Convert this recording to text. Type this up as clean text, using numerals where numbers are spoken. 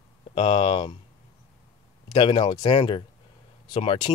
Devin Alexander. So Martinez.